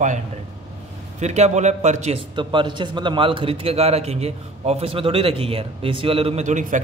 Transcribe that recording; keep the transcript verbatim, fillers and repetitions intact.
Five hundred. फिर क्या बोला है? परचेस। तो परचेस मतलब माल खरीद के कहाँ रखेंगे? ऑफिस में थोड़ी रखेंगे यार, ए सी वाले रूम में थोड़ी।